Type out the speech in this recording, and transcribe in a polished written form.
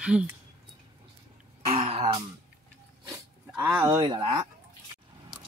Đã ơi là đã.